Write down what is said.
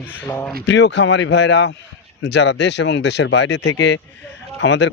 প্রিয় খামারি ভাইরা, যারা দেশ এবং দেশের বাইরে থেকে আমাদের।